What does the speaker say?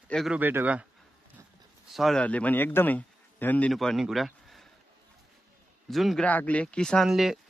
एग्रोभेटका सरहरूले पनि एकदमै ध्यान दिनुपर्ने कुरा, जुन ग्राहकले किसानले।